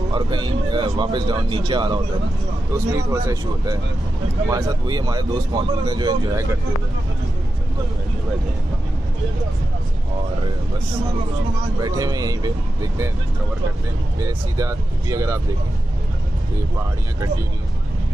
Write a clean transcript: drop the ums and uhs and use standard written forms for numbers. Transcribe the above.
और कहीं वापस डाउन नीचे आ रहा होता है, तो उसमें भी थोड़ा सा इशू होता है। हमारे साथ वही हमारे दोस्त मौजूद हैं जो एंजॉय करते हुए बैठे बैठे हैं और बस बैठे हुए हैं यहीं पे, देखते हैं, कवर करते हैं। मेरे सीधा भी अगर आप देखें तो ये पहाड़ियाँ कंटिन्यू।